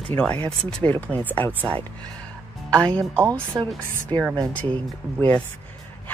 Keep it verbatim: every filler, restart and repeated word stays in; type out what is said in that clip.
You know, I have some tomato plants outside. I am also experimenting with